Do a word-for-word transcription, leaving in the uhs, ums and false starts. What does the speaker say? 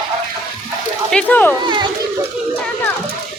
Prithu.